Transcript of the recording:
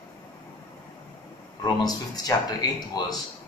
Romans 5th chapter 8th verse.